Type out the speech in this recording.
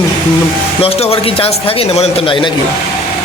নষ্ট হওয়ার কি চান্স থাকে না? মানে তো নাই নাকি?